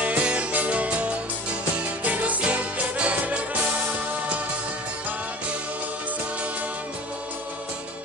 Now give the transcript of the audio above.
Terminó, que lo siente de verdad. Adiós, amor.